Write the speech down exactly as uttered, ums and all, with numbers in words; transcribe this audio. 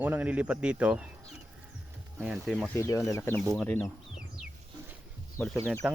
Unang inilipat dito. Ayan, ito yung mga sili, ang lalaki ng bunga rin, oh. Malusog na yung.